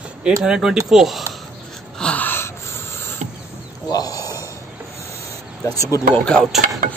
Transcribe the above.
824. Wow, that's a good workout.